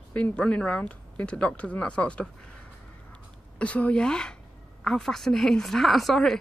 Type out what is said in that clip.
Been running around, been to doctors and that sort of stuff. So yeah, how fascinating is that? Sorry.